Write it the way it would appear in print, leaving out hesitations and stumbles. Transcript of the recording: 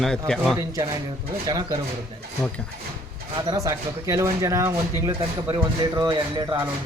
ಅದಕ್ಕೆ. ಪ್ರೋಟೀನ್ ಚೆನ್ನಾಗಿರ್ತದೆ, ಚೆನ್ನಾಗಿ ಕರು ಬರುತ್ತೆ. ಆ ಥರ ಸಾಕಬೇಕು. ಕೆಲವೊಂದು ಜನ ಒಂದು ತಿಂಗಳ ತನಕ ಬರೀ 1 ಲೀಟ್ರು 2 ಲೀಟ್ರ್ ಹಾಲು.